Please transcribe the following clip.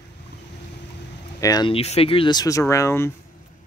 And you figure this was around